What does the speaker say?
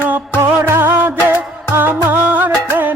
অপরাধে আমার প্রেম।